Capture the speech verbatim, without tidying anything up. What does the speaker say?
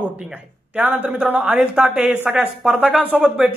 Voting आहे. त्यानंतर मित्रांनो, अनिल ताटे हे सगळ्या स्पर्धकांसोबत भेटले.